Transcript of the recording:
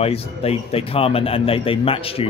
They come and they matched you.